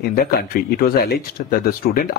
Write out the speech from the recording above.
In the country. It was alleged that the student